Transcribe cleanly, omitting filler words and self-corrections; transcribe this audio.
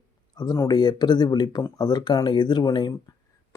அதனுடைய பிரதிபலிப்பும் அதற்கான எதிர்வினையும்.